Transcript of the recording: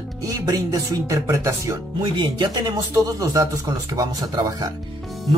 Y brinde su interpretación. Muy bien, ya tenemos todos los datos con los que vamos a trabajar.